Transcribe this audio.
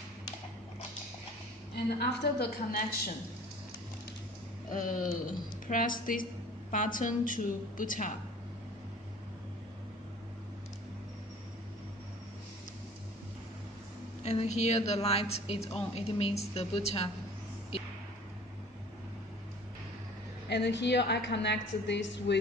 And after the connection, press this button to boot up. And here the light is on, it means the boot up. And here I connect this with